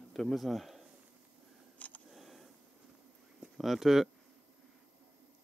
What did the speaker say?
Da müssen wir. Warte.